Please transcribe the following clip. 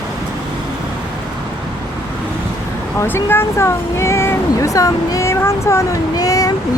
신강성님, 유섬님, 황선우님,